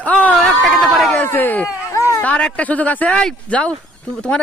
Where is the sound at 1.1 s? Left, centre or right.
Left.